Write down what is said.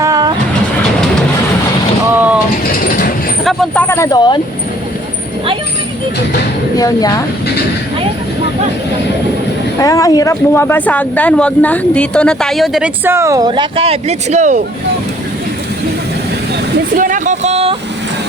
Oh. Nakapunta ka na doon? Ayaw nga ni dito. Ayaw niya? Ayaw na bumaba. Kaya nga hirap bumaba sa hagdan. Wag na. Dito na tayo. Diretso. Lakad. Let's go. Let's go na, Coco.